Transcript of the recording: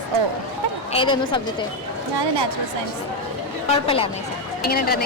ഓ, ഏതായിരുന്നു സബ്ജക്ട്? ഞാൻ natural science. കുഴപ്പമില്ലായിരുന്നു. എങ്ങനെയുണ്ടായിരുന്നു?